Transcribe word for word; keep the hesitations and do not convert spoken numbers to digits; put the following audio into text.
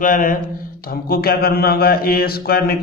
है, तो हमको क्या करना होगा, ए स्क्वायर।